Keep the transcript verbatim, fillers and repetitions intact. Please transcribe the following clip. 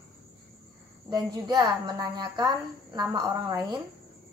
Dan juga menanyakan nama orang lain.